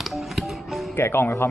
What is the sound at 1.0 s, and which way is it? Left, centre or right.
Speech, left.